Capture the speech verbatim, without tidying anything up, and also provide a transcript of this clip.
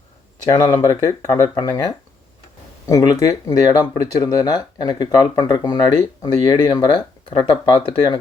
Channel நம்பருக்கு contact பண்ணுங்கள். உங்களுக்கு இந்த இடம் பிடிச்சிருந்ததுன்னா எனக்கு கால் பண்ணுறதுக்கு முன்னாடி அந்த ஏடி நம்பரை கரெக்டாக பார்த்துட்டு எனக்கு.